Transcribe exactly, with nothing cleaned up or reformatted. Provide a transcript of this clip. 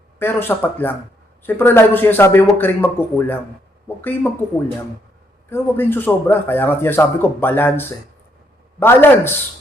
Pero sapat lang. Siyempre, lagi ko sinasabi, huwag ka rin magkukulang. Huwag kayong magkukulang. Pero huwag rin susobra. Kaya nga sinasabi ko, balance eh. Balance!